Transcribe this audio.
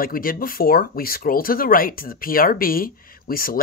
Like we did before, we scroll to the right to the PRB, we select